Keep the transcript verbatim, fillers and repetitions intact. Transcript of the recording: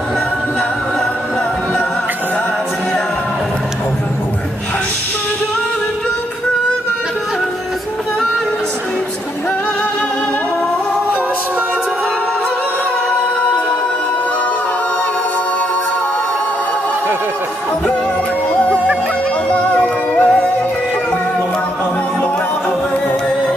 (no speech)